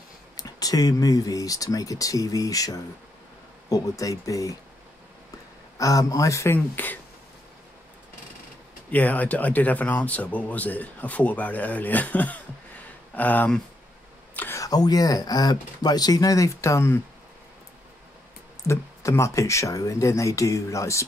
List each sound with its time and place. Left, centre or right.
0.4 s speech: left
5.8 s speech: left
6.5 s speech: left
8.9 s speech: centre
14.5 s speech: left
18.7 s speech: left